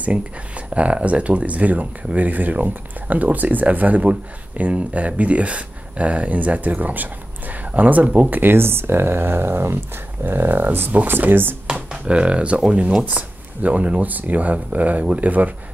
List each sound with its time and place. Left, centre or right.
0.0 s speech: right
8.3 s speech: right
11.6 s a sound: centre
12.1 s speech: right